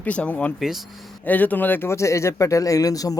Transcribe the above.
Piece এবং one piece. এই যে তোমরা দেখতে পাচ্ছ, এই যে প্যাটেল, এগুলো কিন্তু সম্পূর্ণ।